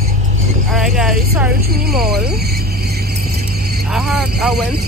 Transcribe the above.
Alright guys, so I reached the mall. I went.